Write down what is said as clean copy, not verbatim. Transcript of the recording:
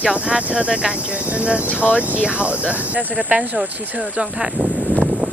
脚踏车的感觉真的超级好的，这是个单手骑车的状态。